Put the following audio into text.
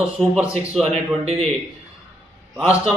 Super 6 అనేటువంటిది రాష్ట్రం.